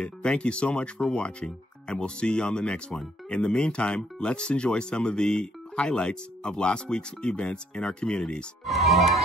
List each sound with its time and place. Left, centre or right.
0.0 s speech: left
8.6 s music: centre